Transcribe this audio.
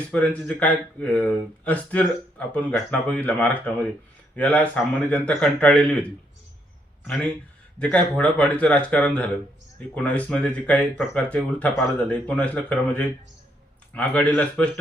पर्यंत जे काय अस्थिर आपण घटना बघितल्या महाराष्ट्रामध्ये, याला सामान्य जनता कंटाळलेली होती. आणि जे काय फोडाफाडीचं राजकारण झालं 19मध्ये, जे काही प्रकारचे उलथापालथ झाले 19ला, खरं म्हणजे आघाडीला स्पष्ट.